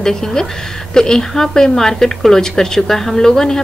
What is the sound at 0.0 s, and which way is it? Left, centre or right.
A woman's voice, centre.